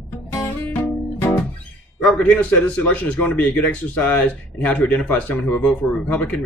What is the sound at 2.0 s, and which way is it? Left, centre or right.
Speech, centre.